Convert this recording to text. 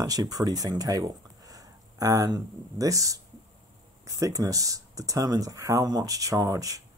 Actually a pretty thin cable. And this thickness determines how much charge